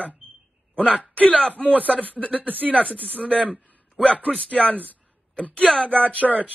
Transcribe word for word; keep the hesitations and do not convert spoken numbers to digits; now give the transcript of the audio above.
You not kill off most of the, the, the senior citizens them. We are Christians. Them can't go to church.